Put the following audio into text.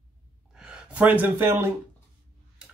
Friends and family,